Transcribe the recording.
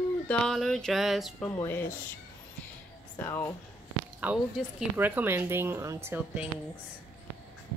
$2 dress from Wish. So I will just keep recommending until things.